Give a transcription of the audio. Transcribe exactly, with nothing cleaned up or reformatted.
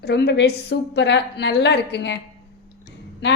ரொம்பவே சூப்பராக நல்லா இருக்குங்க. நான்.